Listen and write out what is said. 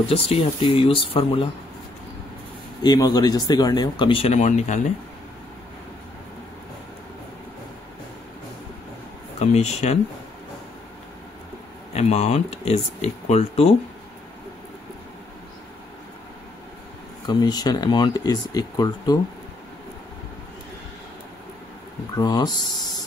Just you have to use formula. एमा गरे जस्तै गर्ने हो, कमिसन एमाउन्ट निकाल्ने। Commission amount is equal to gross.